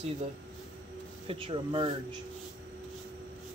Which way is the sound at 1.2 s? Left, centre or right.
Right.